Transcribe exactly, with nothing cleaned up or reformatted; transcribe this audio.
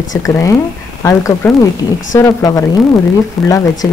வச்சுக்கிறேன். அதுக்கப்புறம் இக்ஸோரா ஃப்ளவரையும் உருவி ஃபுல்லாக வச்சு.